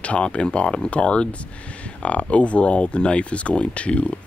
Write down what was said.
top and bottom guards. Overall, the knife is going to